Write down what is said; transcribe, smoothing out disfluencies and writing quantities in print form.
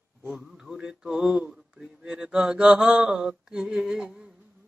বন্ধুরে তোর প্রেমের দাগাতে।